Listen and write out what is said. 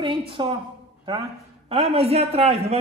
Frente só, tá? Ah, mas e atrás? Não vai